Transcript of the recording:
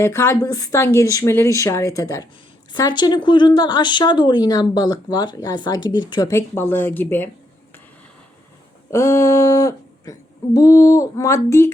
Kalbi ısıtan gelişmeleri işaret eder. Serçenin kuyruğundan aşağı doğru inen balık var. Yani sanki bir köpek balığı gibi. Bu maddi